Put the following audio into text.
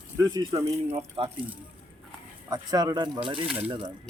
This is the meaning of കാട്ടിഞ്ചി. അച്ചാറിടാൻ വളരെ നല്ലതാണ്.